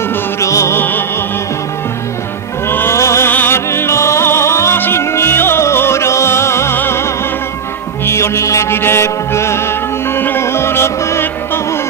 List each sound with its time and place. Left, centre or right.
0.4 s music: left
0.7 s music: left
2.7 s music: left
3.0 s music: left
3.3 s music: left